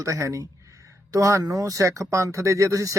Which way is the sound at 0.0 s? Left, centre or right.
Right.